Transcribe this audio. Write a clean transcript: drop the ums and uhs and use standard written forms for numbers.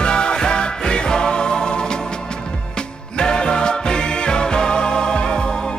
A happy home, never be alone.